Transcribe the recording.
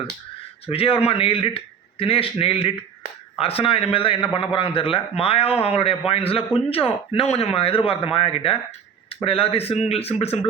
So Vijay Varma nailed it, Dinesh nailed it. Archana இனிமேல் தான் என்ன பண்ண போகிறாங்கன்னு தெரில. மாயாவும் அவங்களுடைய பாயிண்ட்ஸில் கொஞ்சம் இன்னும் கொஞ்சம் எதிர்பார்த்த மாயா கிட்ட. பட் எல்லாத்தையும் சிம்பிள் சிம்பிள்.